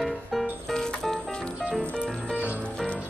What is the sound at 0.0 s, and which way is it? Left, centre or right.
Music, centre.